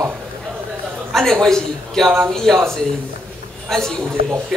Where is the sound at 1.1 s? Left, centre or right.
Centre.